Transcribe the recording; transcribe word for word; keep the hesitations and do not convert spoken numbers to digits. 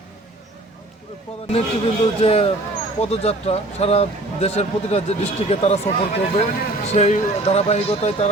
প্রধান নেতৃবৃন্দ যে পদযাত্রা সারা দেশের প্রতিটা যে ডিস্ট্রিক্টে তারা সফর করবে, সেই ধারাবাহিকতায় তারা।